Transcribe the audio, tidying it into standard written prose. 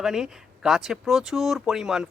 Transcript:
বাগানে গাছে প্রচুর পরিমাণ।